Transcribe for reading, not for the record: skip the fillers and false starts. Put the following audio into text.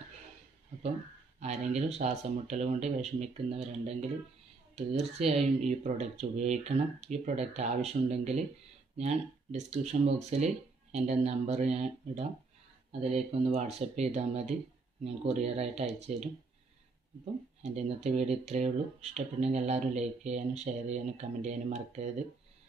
അപ്പം ആരെങ്കിലും ശ്വാസം മുട്ടൽ കൊണ്ട് വിഷമിക്കുന്നവരുണ്ടെങ്കിൽ തീർച്ചയായും ഈ പ്രൊഡക്റ്റ് ഉപയോഗിക്കണം. ഈ പ്രൊഡക്റ്റ് ആവശ്യമുണ്ടെങ്കിൽ ഞാൻ ഡിസ്ക്രിപ്ഷൻ ബോക്സിൽ എന്റെ നമ്പർ ഞാൻ ഇടാം. അതിലേക്കൊന്ന് വാട്സപ്പ് ചെയ്താൽ മതി, ഞാൻ കൊറിയറായിട്ട് അയച്ചു തരും. അപ്പം എന്റെ ഇന്നത്തെ വീഡിയോ ഇത്രയേ ഉള്ളൂ. ഇഷ്ടപ്പെട്ടെങ്കിൽ എല്ലാവരും ലൈക്ക് ചെയ്യാനും ഷെയർ ചെയ്യാനും കമൻറ്റ് ചെയ്യാനും മറക്കരുത്.